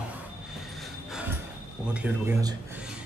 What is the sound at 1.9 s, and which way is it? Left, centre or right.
Speech, centre.